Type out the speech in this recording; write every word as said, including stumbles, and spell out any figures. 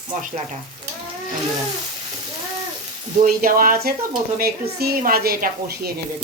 মশলাটা। বন্ধুরা, দই দেওয়া আছে তো, প্রথমে একটু সিম আজে এটা কষিয়ে নেবে।